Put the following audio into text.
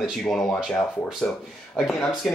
That you'd want to watch out for. So again, I'm just going to